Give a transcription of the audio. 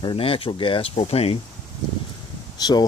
Or natural gas, propane. So